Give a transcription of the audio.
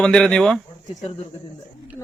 ಬಂದಿರೋದು ನೀವು? ಚಿತ್ರದುರ್ಗದಿಂದ.